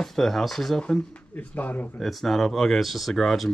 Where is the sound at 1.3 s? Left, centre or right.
Left.